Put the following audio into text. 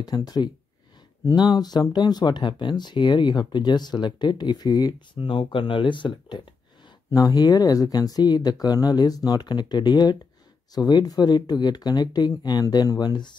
Python 3. Now sometimes what happens here, you have to just select it if no kernel is selected. Now here, as you can see, the kernel is not connected yet. So wait for it to get connecting, and then once